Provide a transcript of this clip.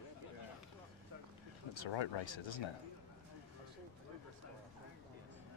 Looks a right racer, doesn't it?